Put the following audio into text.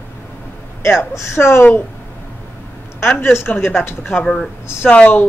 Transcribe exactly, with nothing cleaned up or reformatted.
Yeah, so I'm just gonna get back to the cover. So.